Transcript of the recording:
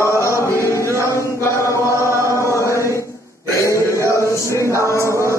बीजं करवावहै तेजस्विनाव।